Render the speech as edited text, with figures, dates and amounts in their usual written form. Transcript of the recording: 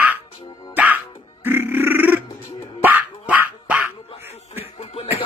Ta. Grrr. Pa, pa, pa.